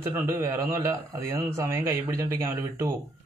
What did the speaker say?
എടുത്തിട്ടുണ്ട്. വേറെ ഒന്നുമല്ല, അധികം സമയം കൈ പിടിച്ചോണ്ടിരിക്കാൻ അവർ വിട്ടുപോകും.